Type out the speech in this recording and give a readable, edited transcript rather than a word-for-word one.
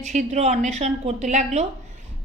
ছিদ্র অন্বেষণ করতে লাগলো।